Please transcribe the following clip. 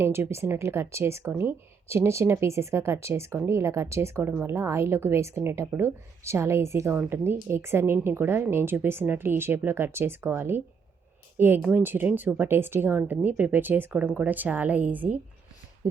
నేను చూపిస్తున్నట్లు కట్ చేసుకొని చిన్న చిన్న పీసెస్గా కట్ చేసుకోండి. ఇలా కట్ చేసుకోవడం వల్ల ఆయిల్లోకి వేసుకునేటప్పుడు చాలా ఈజీగా ఉంటుంది. ఎగ్స్ అన్నింటినీ కూడా నేను చూపిస్తున్నట్లు ఈ షేప్లో కట్ చేసుకోవాలి. ఈ egg Manchurian super టేస్టీగా ఉంటుంది. ప్రిపేర్ చేసుకోవడం కూడా చాలా ఈజీ.